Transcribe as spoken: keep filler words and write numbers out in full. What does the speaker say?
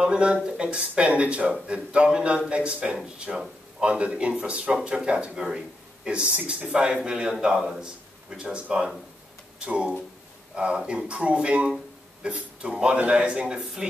Dominant expenditure, the dominant expenditure under the infrastructure category is sixty-five million dollars, which has gone to uh, improving, the, to modernizing the fleet.